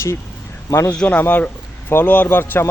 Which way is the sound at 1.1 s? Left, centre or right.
Left.